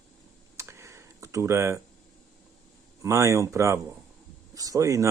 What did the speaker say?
które mają prawo w swojej